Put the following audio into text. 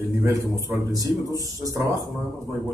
El nivel que mostró al principio. Entonces es trabajo nada más, no hay vuelta.